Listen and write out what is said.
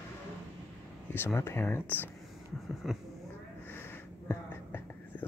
These are my parents.